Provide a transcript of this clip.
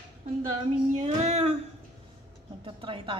Ang dami niya. Magta-try tayo.